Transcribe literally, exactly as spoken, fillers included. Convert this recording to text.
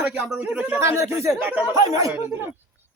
কি আমরা রুচি? আপনার কি হইছে? হাই, ভাই।